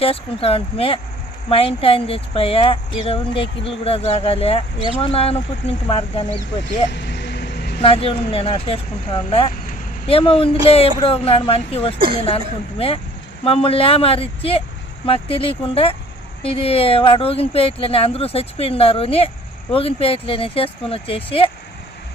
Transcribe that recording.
చేసుకుంటా ఉంటే మా ఇంటి ఆయన చచ్చిపోయా, ఈడ ఉండే ఇల్లు కూడా జాగాలే. ఏమో నాన్న పుట్టినింటి మార్గాన్ని వెళ్ళిపోతే నా జీవనం నేను చేసుకుంటా ఉండా. ఏమో ఉందిలే, ఎప్పుడో ఒకనాడు మనకి వస్తుంది అని అనుకుంటుమే. మమ్మల్ని ఏమారిచ్చి మాకు తెలియకుండా ఇది వాడు ఊగిన పేట్లని అందరూ చచ్చిపోయినారు అని ఊగిన పేట్లని చేసుకుని వచ్చేసి.